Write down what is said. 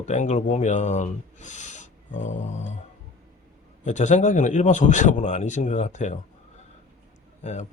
뗀 걸 보면 제 생각에는 일반 소비자분은 아니신 것 같아요. 예,